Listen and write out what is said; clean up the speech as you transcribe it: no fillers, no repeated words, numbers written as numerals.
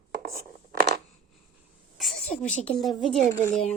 Kısacık bir şekilde videoyu bölüyorum.